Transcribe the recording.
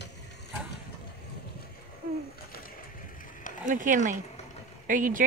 McKinley, are you drinking?